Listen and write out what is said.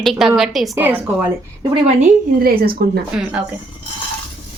తగ్గట్టు తీసుకోవాలి. వేసుకోవాలి. ఇప్పుడు ఇవన్నీ ఇందులో వేసేసుకుంటున్నా. ఓకే.